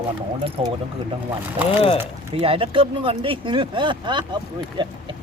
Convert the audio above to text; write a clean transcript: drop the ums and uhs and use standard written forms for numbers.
วันหนอแล้วโทรกันทั้งคืนทั้งวัน เออ พี่ใหญ่ตะกึบนึงก่อนดิ ผู้ใหญ่